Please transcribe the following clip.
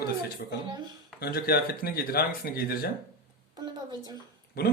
Da seç bakalım. Önce kıyafetini giydir. Hangisini giydireceğim? Bunu babacığım. Bunu.